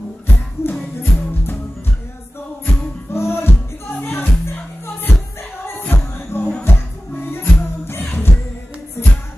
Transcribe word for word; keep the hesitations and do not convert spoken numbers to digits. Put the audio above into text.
Back where you come from, there's no room for you. You gonna get upset. You gonna get upset on this one. Go back to where you from. Ready to